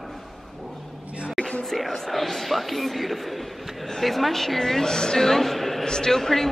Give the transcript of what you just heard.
We can see ourselves fucking beautiful. These are my shoes, still pretty.